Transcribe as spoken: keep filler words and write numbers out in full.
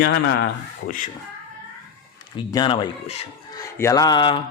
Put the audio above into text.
విజ్ఞాన కోశం, విజ్ఞానమయ కోశం. ఎలా?